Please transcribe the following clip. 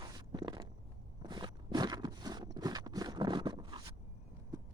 (no speech)